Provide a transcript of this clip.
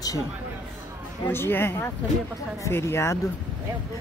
Hoje é feriado.